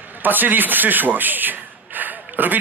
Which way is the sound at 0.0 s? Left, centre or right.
Right.